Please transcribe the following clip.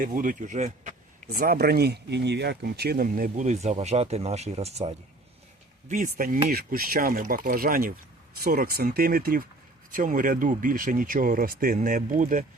Будуть вже забрані і ніяким чином не будуть заважати нашій розсаді. Відстань між кущами баклажанів 40 см. В цьому ряду більше нічого рости не буде.